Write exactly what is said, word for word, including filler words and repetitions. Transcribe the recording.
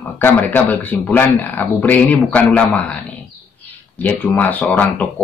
Maka mereka berkesimpulan Abu Breh ini bukan ulama nih. Dia cuma seorang tokoh.